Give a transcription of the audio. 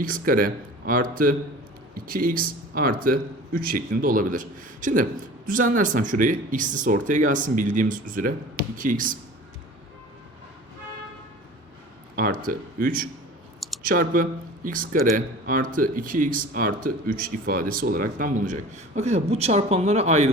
X kare artı 2x artı 3 şeklinde olabilir. Şimdi düzenlersem şurayı, x'lisi ortaya gelsin bildiğimiz üzere 2x artı 3 çarpı x kare artı 2x artı 3 ifadesi olaraktan bulunacak. Arkadaşlar bu çarpanlara ayrı.